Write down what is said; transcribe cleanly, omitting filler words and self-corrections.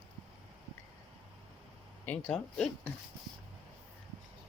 หนึ่ง สอง อึ๊ด